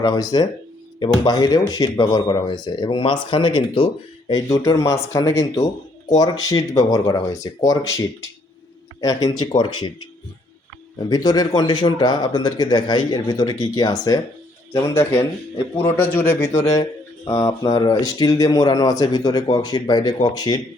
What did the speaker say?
হয়েছে এবং বাহিরেও শীট ব্যবহার করা হয়েছে এবং মাঝখানে কিন্তু, এই দুটোর মাঝখানে কিন্তু কর্ক শিট ব্যবহার করা হয়েছে, cork sheet, 1 ইঞ্চি কর্ক শিট। ভিতরের কন্ডিশনটা আপনাদেরকে দেখাই, এর ভিতরে কি কি আছে। যেমন দেখেন, এই পুরোটা জুড়ে ভিতরে আপনার স্টিল দিয়ে মোড়ানো আছে, ভিতরে কর্ক শিট, বাইরে কর্ক শিট।